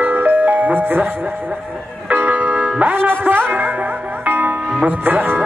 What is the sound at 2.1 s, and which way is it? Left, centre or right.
Music, right.